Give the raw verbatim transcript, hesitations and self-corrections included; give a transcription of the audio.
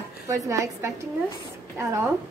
Was not expecting this at all.